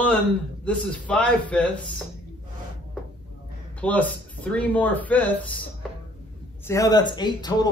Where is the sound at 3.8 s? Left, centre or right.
Centre.